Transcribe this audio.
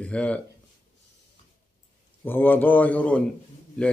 الهاء، وهو ظاهر.